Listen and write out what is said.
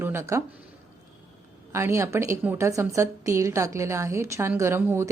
नका. आणि आपण एक मोठा चमचा तेल टाकलेला आहे. छान गरम होऊ.